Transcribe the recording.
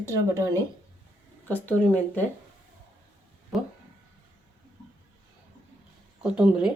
ಬಟಾಣಿ, ಕಸ್ತೂರಿ ಮೆಂತೆ, ಕೊತ್ತಂಬರಿ.